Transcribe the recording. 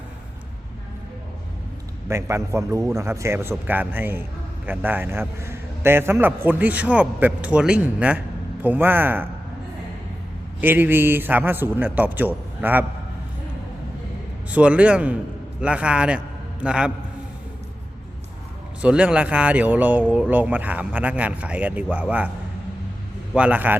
แบ่งปันความรู้นะครับ แชร์ประสบการณ์ให้กันได้นะครับ แต่สำหรับคนที่ชอบแบบ touring นะ ผมว่า ADV 350เนี่ยตอบโจทย์นะครับ ส่วนเรื่องราคาเนี่ยนะครับ ส่วนเรื่องราคาเดี๋ยวเราลองมาถามพนักงานขายกันดีกว่าว่าราคา